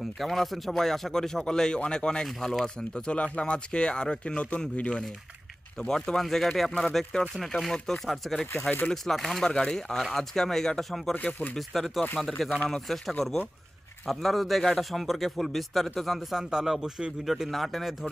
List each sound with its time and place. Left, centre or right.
0.2 s a man's voice: centre
9.4 s a man's voice: centre